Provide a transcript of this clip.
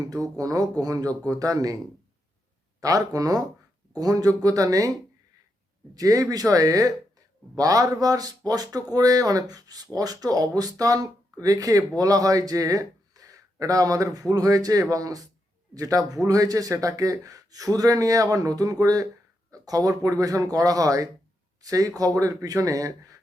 কিন্তু কোনো গ্রহণযোগ্যতা নেই, তার কোনো গ্রহণযোগ্যতা নেই। যেই বিষয়ে বারবার স্পষ্ট করে, মানে স্পষ্ট অবস্থান রেখে বলা হয় যে এটা আমাদের ভুল হয়েছে এবং যেটা ভুল হয়েছে সেটাকে শুধরে নিয়ে আবার নতুন করে খবর পরিবেশন করা হয়, সেই খবরের পিছনে।